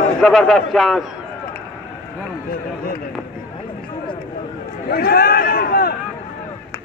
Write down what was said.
زبردست چانس۔